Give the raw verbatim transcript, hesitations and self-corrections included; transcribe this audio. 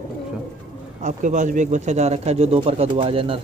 अच्छा। आपके पास भी एक बच्चा जा रखा है जो दो पर का दुबाज है नर।